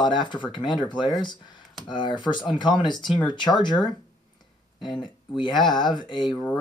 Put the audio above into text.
After for Commander players. Our first uncommon is Temur Charger. And we have a